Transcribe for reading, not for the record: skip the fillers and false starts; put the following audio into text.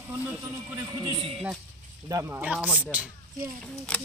তন্ন তন্ন করে খুঁজেছি। আমার দেখো।